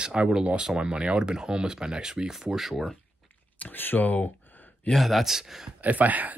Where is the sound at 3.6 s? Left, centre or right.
Left.